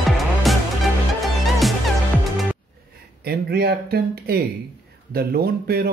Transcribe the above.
In reactant A, the lone pair